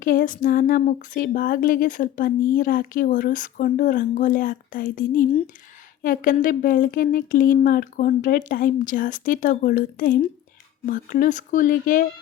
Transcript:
ಸ್ನಾನ ಮುಗಿಸಿ ಬಾಗಿಲಿಗೆ ಸ್ವಲ್ಪ ನೀರು ಹಾಕಿ ಒರೆಸ್ಕೊಂಡು ರಂಗೋಲಿ ಹಾಕ್ತಾಯಿದ್ದೀನಿ. ಯಾಕಂದರೆ ಬೆಳಗ್ಗೆನೇ ಕ್ಲೀನ್ ಮಾಡಿಕೊಂಡ್ರೆ ಟೈಮ್ ಜಾಸ್ತಿ ತಗೊಳ್ಳುತ್ತೆ. ಮಕ್ಕಳು ಸ್ಕೂಲಿಗೆ.